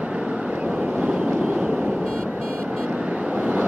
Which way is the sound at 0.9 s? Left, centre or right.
Centre.